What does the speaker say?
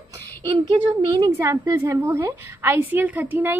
इनके जो main examples हैं वो हैं ICL 39।